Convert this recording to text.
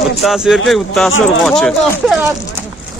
Bittasi erkak, bittasi urg'ochi.